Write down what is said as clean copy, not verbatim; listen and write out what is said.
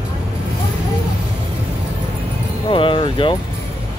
Oh, there we go.